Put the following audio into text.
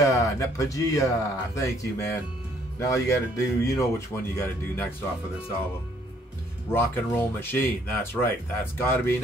Nepegea. Thank you, man. Now you got to do, you know which one you got to do next off of this album. Rock and Roll Machine. That's right. That's got to be